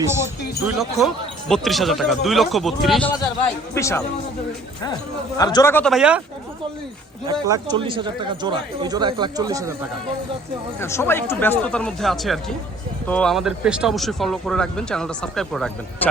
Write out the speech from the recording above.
2,32,000 টাকা, 2,32,000, বিশাল। হ্যাঁ, আর জোড়া কত ভাইয়া? 1,40,000 টাকা জোড়া। এই জোড়া 1,40,000 টাকা। হ্যাঁ, সবাই একটু ব্যস্ততার মধ্যে আছে আর কি। তো আমাদের পেজটা অবশ্যই ফলো করে রাখবেন, চ্যানেলটা সাবস্ক্রাইব করে রাখবেন।